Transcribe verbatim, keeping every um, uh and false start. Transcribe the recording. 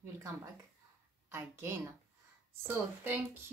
You'll come back again. So thank.